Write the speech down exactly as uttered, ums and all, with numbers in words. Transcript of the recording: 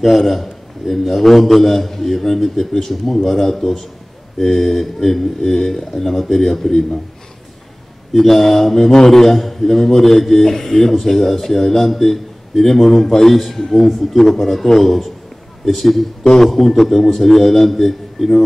Cara en la góndola y realmente precios muy baratos eh, en, eh, en la materia prima. Y la memoria, y la memoria de que miremos hacia adelante, miremos en un país con un futuro para todos, es decir, todos juntos tenemos que salir adelante y no nos